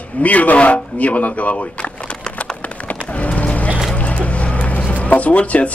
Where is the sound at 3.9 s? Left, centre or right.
Left.